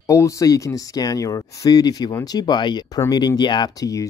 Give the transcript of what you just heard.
Also, you can scan your food if you want to by permitting the app to use